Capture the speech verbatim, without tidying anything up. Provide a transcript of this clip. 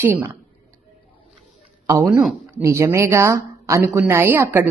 చీమ. అవును, నిజమేగా అనుకున్నాయి అక్కడు.